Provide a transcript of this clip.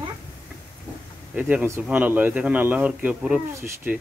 এই দেখেন সুবহানাল্লাহ, এই দেখেন আল্লাহর কি অপরূপ সৃষ্টি।